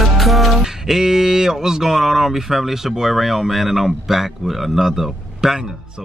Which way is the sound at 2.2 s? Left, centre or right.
Centre.